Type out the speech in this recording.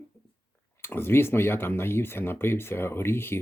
Звісно, я там наївся, напився горіхів.